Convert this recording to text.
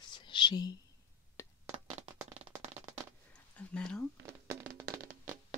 Sheet of metal.